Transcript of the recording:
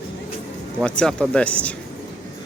20:10.